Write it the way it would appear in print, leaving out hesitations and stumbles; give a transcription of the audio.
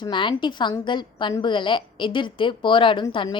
Anti fungal பண்புகளை எதிர்த்து போராடும் தன்மை.